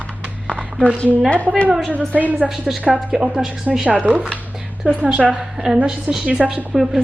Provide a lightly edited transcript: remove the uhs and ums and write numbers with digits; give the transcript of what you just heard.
Rodzinne. Powiem Wam, że dostajemy zawsze też kartki od naszych sąsiadów. To jest nasi sąsiedzi zawsze kupują.